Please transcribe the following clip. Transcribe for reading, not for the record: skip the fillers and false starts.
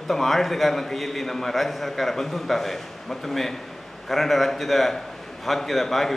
ಉತ್ತಮ ಆಡಳಿತಗಾರನ ಕೈಯಲ್ಲಿ ನಮ್ಮ ರಾಜ್ಯ ಸರ್ಕಾರ ಬಂತು ಅಂತಾದರೆ ಮತ್ತೊಮ್ಮೆ ಕನ್ನಡ ರಾಜ್ಯದ ಭಾಗ್ಯದ ಬಾಗಿಲು.